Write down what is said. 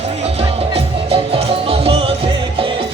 ভালো দেখে।